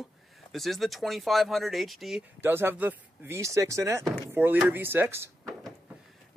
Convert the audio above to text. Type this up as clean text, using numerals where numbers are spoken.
This is the 2500 HD, does have the V6 in it, 4-liter V6.